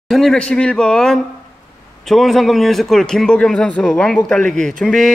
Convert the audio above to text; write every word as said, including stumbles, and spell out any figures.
천이백십일 번 좋은 성금 뉴스쿨 김보겸 선수 왕복 달리기 준비.